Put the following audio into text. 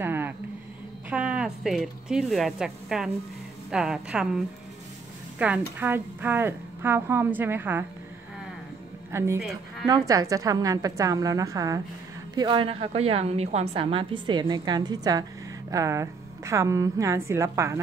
จาก ผ้าเศษที่เหลือจากการ ทำการผ้าห้อมใช่ไหมคะ อันนี้นอกจากจะทำงานประจำแล้วนะคะ พี่อ้อยนะคะก็ยังมีความสามารถพิเศษในการที่จะ ทำงานศิลปะ